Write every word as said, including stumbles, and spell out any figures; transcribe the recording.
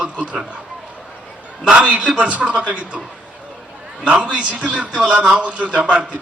ಬಂದು ಕೂತ್ಕೊಂಡ. ನಾನು ಇಡ್ಲಿ ಬಡಿಸ್ಕೊಡ್ಬೇಕಾಗಿತ್ತು. ನಮಗೂ ಈ ಸಿಟಿಲಿ ಇರ್ತೀವಲ್ಲ, ನಾವು ಒಂಚೂರು ಜಂಬಾಡ್ತೀವಿ.